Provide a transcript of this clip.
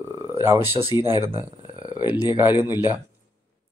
അവശ്യ സീനായിരുന്നു, വലിയ കാര്യമൊന്നുമില്ല.